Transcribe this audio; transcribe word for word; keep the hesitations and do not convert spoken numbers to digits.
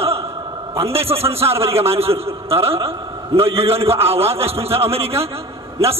भन्दैछ संसारभरिका मानिसहरू। तर न युएनको आवाजलाई सुन्छ अमेरिका, न।